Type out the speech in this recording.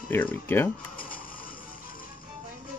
There we go.